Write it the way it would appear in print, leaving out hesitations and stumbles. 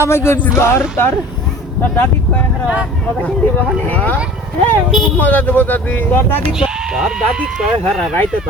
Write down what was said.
আমায় করে দিল। তোর তোর তোর দাদি কয় হারা মজা কিন দিব হানে। হ্যাঁ, খুব মজা দেবো দাদি। তোর দাদি কয় হারা রাইতে।